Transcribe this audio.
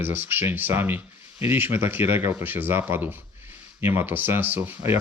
Ze skrzyń sami. Mieliśmy taki regał, to się zapadł. Nie ma to sensu. A ja